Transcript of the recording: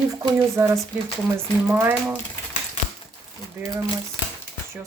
Плівкою. Зараз плівку ми знімаємо і дивимось, що.